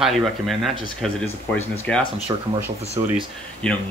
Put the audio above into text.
Highly recommend that just because it is a poisonous gas. I'm sure commercial facilities, you know,